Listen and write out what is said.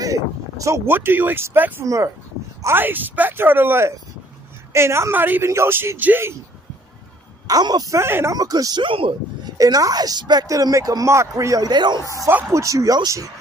So what do you expect from her? I expect her to laugh. And I'm not even Yoshii G. I'm a fan. I'm a consumer. And I expect her to make a mockery of you. They don't fuck with you, Yoshi.